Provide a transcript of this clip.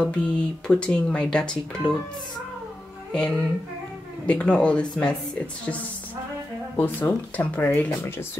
I'll be putting my dirty clothes in. Ignore all this mess, it's just also temporary. Let me just